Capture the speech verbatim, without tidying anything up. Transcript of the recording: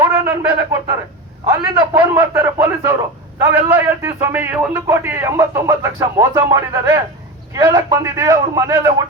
ಅವರೇ ನನ್ನ ಮೇಲೆ ಕೊಡ್ತಾರೆ. ಅಲ್ಲಿಂದ ಫೋನ್ ಮಾಡ್ತಾರೆ ಪೊಲೀಸ್ ಅವರು. ನಾವೆಲ್ಲ ಹೇಳ್ತೀವಿ, ಸ್ವಾಮಿ, ಈ ಒಂದು ಕೋಟಿ ಎಂಬತ್ತೊಂಬತ್ತು ಲಕ್ಷ ಮೋಸ ಮಾಡಿದ್ದಾರೆ, ಕೇಳಕ್ ಬಂದಿದ್ದೀವಿ, ಅವ್ರ ಮನೆಯಲ್ಲೇ ಊಟ.